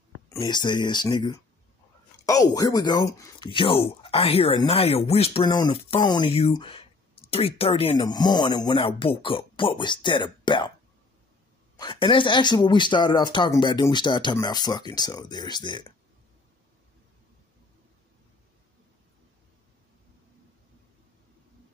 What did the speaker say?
Miss ass nigga. Oh, here we go. Yo, I hear Anaya whispering on the phone to you 3:30 in the morning when I woke up. What was that about? And that's actually what we started off talking about. Then we started talking about fucking. So there's that.